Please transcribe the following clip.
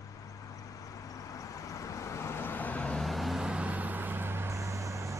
(no speech)